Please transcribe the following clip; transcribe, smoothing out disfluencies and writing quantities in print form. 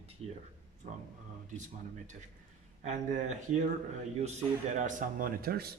Here from this manometer. And here you see there are some monitors.